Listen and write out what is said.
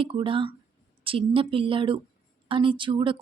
కూడా చిన్న పిల్లాడు అని చూడకు.